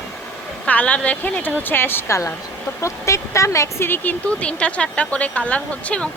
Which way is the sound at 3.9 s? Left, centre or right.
Left.